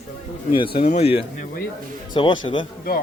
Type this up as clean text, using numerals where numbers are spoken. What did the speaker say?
Ні, це не моє. Не ви? Це ваше, так? Да?